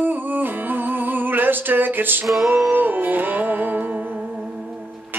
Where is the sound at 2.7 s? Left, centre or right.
Right.